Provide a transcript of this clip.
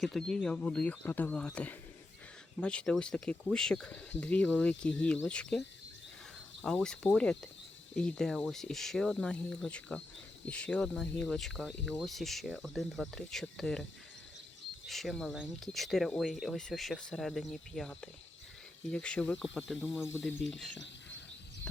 І тоді я буду їх продавати. Бачите, ось такий кущик, дві великі гілочки. А ось поряд йде ось іще одна гілочка, іще одна гілочка, і ось іще 1, 2, 3, 4. Ще маленькі. 4, ой, ось ще всередині п'ятий. І якщо викопати, думаю, буде більше.